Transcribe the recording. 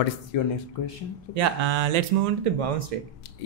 What is your next question? Yeah, let's move on to the bounce rate.